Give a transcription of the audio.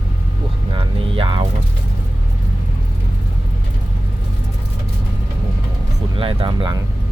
งานนี้ยาวครับ โอ้โหฝุ่นไล่ตามหลัง